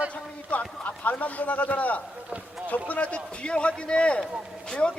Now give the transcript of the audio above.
창민이 또 발만 더 나가잖아. 접근할 때 뒤에 확인해. 개혁.